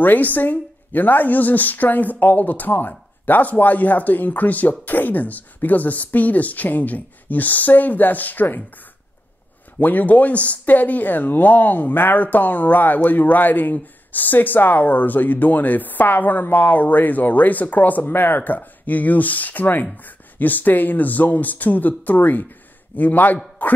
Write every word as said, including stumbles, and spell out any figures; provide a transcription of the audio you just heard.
Racing, you're not using strength all the time. That's why you have to increase your cadence, because the speed is changing. You save that strength. When you're going steady and long marathon ride, where you're riding six hours or you're doing a five hundred mile race or race across America, you use strength. You stay in the zones two to three. You might